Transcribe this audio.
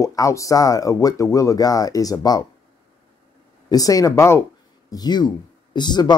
Outside of what the will of God is about. This ain't about you. This is about